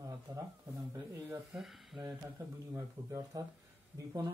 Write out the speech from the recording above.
তারা প্রদান করে। এই অর্থে এটা একটা বিনিময় প্রক্রিয়া, অর্থাৎ বিপণন।